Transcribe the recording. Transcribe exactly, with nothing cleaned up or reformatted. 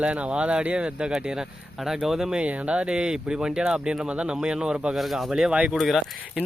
நான் வாதாடியே வெத்த காட்டிடுறேன். அடா கௌதமே, ஏன்டா டே இப்படி பண்ணிட்டேடா அப்படின்ற மாதிரி தான் நம்ம எண்ணம் ஒரு பக்கம் இருக்கு. அவளே வாய் கொடுக்குறா. இந்த.